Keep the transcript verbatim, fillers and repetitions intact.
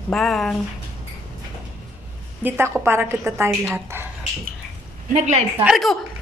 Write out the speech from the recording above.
Bang. Dito ako para kita tayo lahat. Nag-live ka? Aray ko!